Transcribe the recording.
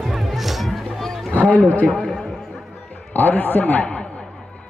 Hello check. और इस समय।